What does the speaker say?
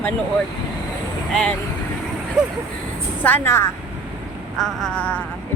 Manood. And sana.